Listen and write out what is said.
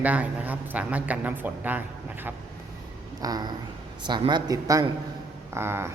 ได้นะครับ สามารถกันน้ำฝนได้นะครับ สามารถติดตั้ง